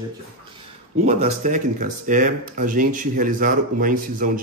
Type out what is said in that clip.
Uma das técnicas é a gente realizar uma incisão de